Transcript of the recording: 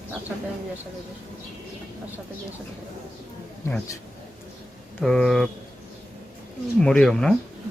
তার সাথে আমি বিয়ে শাদী বসবো, তার সাথে বিয়ে শাদী করবো। আচ্ছা, তো মরিয়ম না?